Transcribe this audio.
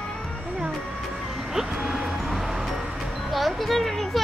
Hello.